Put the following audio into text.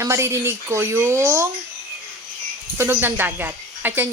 Na maririnig ko yung tunog ng dagat. At yan.